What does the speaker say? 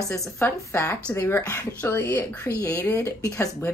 Fun fact, they were actually created because women